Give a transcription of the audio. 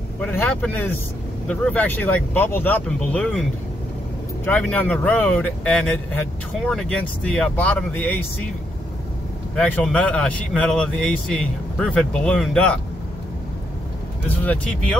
What had happened is the roof actually like bubbled up and ballooned driving down the road, and it had torn against the bottom of the AC, the actual sheet metal of the AC roof had ballooned up. This was a TPO